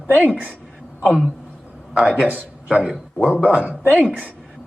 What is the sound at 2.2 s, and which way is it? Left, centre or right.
Speech, right.